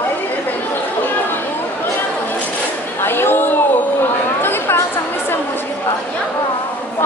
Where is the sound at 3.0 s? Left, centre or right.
Left.